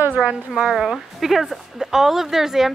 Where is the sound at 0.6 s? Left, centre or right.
Centre.